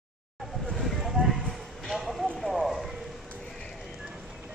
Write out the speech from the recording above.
ほとんど。